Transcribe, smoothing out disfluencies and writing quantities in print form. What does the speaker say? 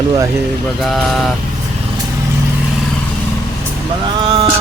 चालू आहे बघा. बघा.